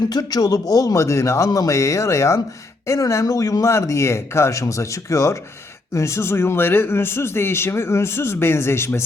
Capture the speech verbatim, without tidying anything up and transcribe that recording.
Türkçe olup olmadığını anlamaya yarayan en önemli uyumlar diye karşımıza çıkıyor. Ünsüz uyumları, ünsüz değişimi, ünsüz benzeşmesi.